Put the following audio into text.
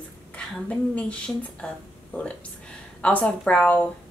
Combinations of lips. I also have brow.